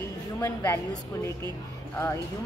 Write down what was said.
Human values को लेके, human.